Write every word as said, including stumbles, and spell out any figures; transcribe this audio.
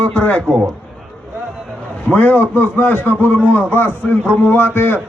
Треку. Ми однозначно будемо вас інформувати.